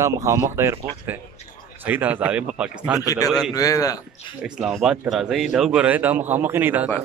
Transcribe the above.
مخامخ د ایرپورټ دی، صحیح ده. هزارې به پاکستان ته دوی اسلام آباد ته راځئ. دا وګورئ، دا مخامخ نه دا.